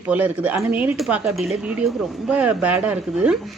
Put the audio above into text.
போல் இருக்குது. ஆனால் நேரிட்டு பார்க்க அப்படி இல்லை, வீடியோவுக்கு ரொம்ப பேடாக இருக்குது.